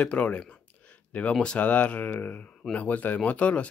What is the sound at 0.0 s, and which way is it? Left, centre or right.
Speech, centre.